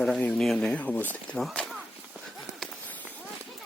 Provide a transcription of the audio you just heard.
ইউনিয়নে অবস্থিত।